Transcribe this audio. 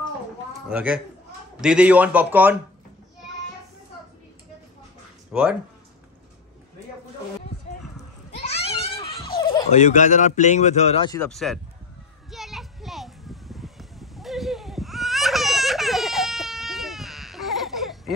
Okay. Didi, you want popcorn? Yes. What? Oh, you guys are not playing with her, huh? She's upset. Yeah, let's play.